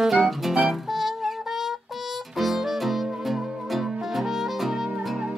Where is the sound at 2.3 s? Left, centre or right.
Centre.